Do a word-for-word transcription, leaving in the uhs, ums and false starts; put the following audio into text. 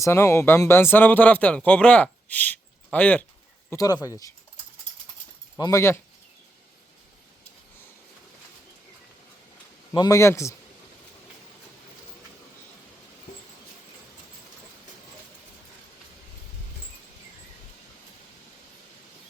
Sana o ben ben sana bu taraf derim. Kobra. Şş, hayır. Bu tarafa geç. Mamba gel. Mamba gel kızım.